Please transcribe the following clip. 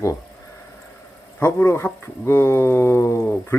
더불어.